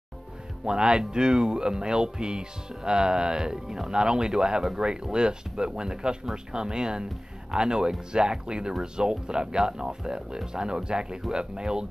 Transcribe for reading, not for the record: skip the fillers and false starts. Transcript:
When I do a Mailpiece, not only do I have a great list, but when the customers come in, I know exactly the results that I've gotten off that list. I know exactly who I've mailed